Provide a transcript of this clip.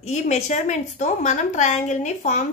ఈ మెజర్మెంట్స్తో మనం ట్రయాంగిల్ని ఫామ్